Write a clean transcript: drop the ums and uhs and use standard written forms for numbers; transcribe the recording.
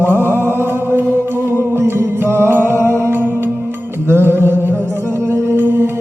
मान मोतीचा गर कसले.